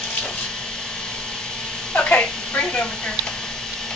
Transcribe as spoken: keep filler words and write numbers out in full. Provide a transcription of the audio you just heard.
Okay, bring it over here.